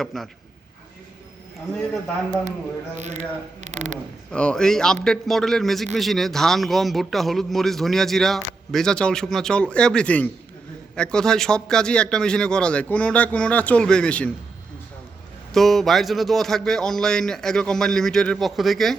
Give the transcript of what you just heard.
আপনার? আমি এটা ধান ভাঙবো, এটা হলো গিয়া। এই আপডেট মডেলের ম্যাজিক মেশিনে ধান, গম, ভুট্টা, হলুদ মরিচ, ধনিয়া জিরা, ভেজা চাউল, শুকনা চাউল, এভরিথিং, এক কথায় সব কাজই একটা মেশিনে করা যায়। কোনোটা কোনোটা চলবে এই মেশিন। তো ভাইয়ের জন্য দোয়া থাকবে online agro company লিমিটেডের পক্ষ থেকে।